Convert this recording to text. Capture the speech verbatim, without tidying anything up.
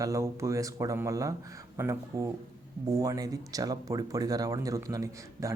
కళ్ళ ఉప్పు వేసుకోవడం వల్ల మనకు బువ్వ అనేది చాలా పొడి పొడిగా రావడం జరుగుతుందండి. దాని.